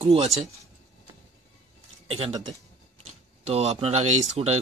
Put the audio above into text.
Screw আছে এখানটাতে, তো আপনারা আগে এই স্ক্রুটাকে।